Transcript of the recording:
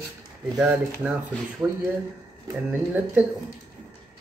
لذلك ناخذ شوية من النبتة الأم.